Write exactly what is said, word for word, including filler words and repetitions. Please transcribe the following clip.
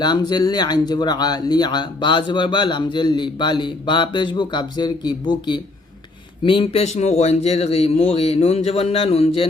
লাম জেল্লি আইন জবর আ লি আ, বা জবর বা, লাম জেল্লি বালি, বা পেশ বু, কাবজের কি বুকি, মিম পেশ মু, গইন জের গি মুগি, নুন জবর না, নুন জের।